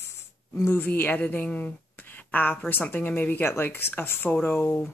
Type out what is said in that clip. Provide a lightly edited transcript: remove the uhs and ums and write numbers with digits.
movie editing app or something and maybe get like a photo